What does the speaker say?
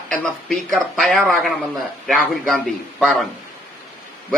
എന്ന സ്പീക്കർ തയ്യാറാകണമെന്ന് രാഹുൽ ഗാന്ധി പറഞ്ഞു.